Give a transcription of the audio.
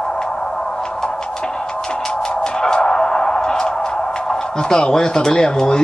Ha estado buena esta pelea,